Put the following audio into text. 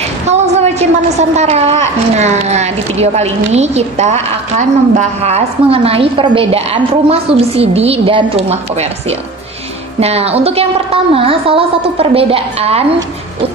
Halo Sobat Cinta Nusantara. Nah, di video kali ini kita akan membahas mengenai perbedaan rumah subsidi dan rumah komersil. Nah, untuk yang pertama, salah satu perbedaan